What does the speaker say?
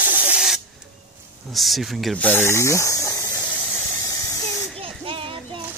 Let's see if we can get a better view.